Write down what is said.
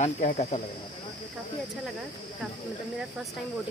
क्या है, कैसा लग रहा है? काफ़ी अच्छा लगा, काफ़ी मतलब मेरा first time voting.